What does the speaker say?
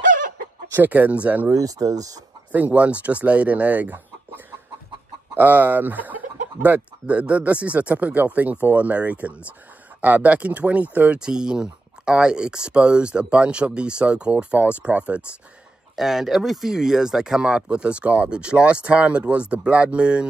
Chickens and roosters. I think one's just laid an egg. But this is a typical thing for Americans. Back in 2013, I exposed a bunch of these so-called false prophets. And every few years they come out with this garbage. Last time it was the blood moon.